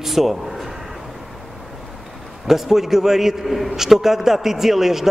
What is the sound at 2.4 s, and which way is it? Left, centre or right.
A man's voice, centre.